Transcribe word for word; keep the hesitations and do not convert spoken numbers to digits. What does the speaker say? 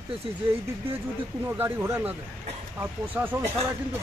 যে এই দিক দিয়ে যদি কোনো গাড়ি ঘোড়া না দেয়, আর প্রশাসন ছাড়া কিন্তু।